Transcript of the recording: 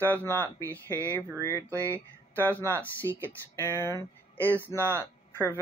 Does not behave rudely, does not seek its own, is not